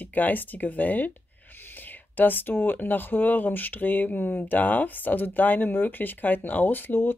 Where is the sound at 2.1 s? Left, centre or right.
Left.